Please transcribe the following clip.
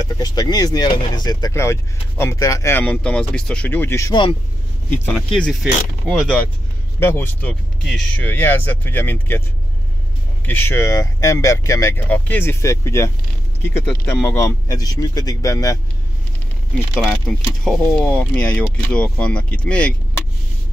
Esetleg nézni, ellenőrizzétek le, hogy amit elmondtam, az biztos, hogy úgy is van. Itt van a kézifék oldalt, behúztuk, kis jelzet, ugye mindkét kis emberke meg a kézifék, ugye kikötöttem magam, ez is működik benne. Mit találtunk itt? Ho-ho, milyen jó kis dolgok vannak itt még.